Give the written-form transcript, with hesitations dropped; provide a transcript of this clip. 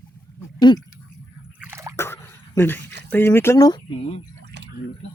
Nanay, tahimik lang, no? Hmm.